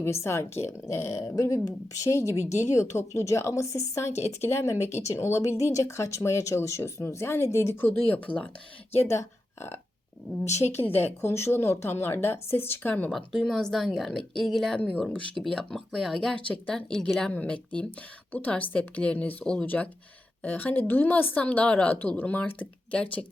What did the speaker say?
Gibi sanki böyle bir şey gibi geliyor topluca ama siz sanki etkilenmemek için olabildiğince kaçmaya çalışıyorsunuz. Yani dedikodu yapılan ya da bir şekilde konuşulan ortamlarda ses çıkarmamak, duymazdan gelmek, ilgilenmiyormuş gibi yapmak veya gerçekten ilgilenmemek diyeyim. Bu tarz tepkileriniz olacak. Hani duymazsam daha rahat olurum artık gerçekten.